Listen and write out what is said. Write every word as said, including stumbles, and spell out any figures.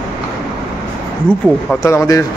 রূপো, অর্থাৎ আমাদের।